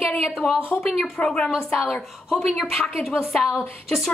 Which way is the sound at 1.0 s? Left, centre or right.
Left.